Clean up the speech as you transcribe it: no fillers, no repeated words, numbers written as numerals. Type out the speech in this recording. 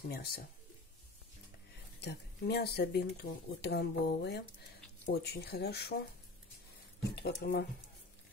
Мясо. Так, мясо бенту утрамбовываем очень хорошо. Прямо.